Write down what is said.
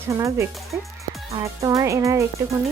না দেখতে। আর তোমার এনার একটুখানি।